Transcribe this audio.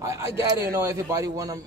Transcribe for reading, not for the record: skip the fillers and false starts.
I get it, everybody wanna.